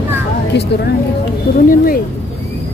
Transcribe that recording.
Kis turunin, Kis. Turunin, weh.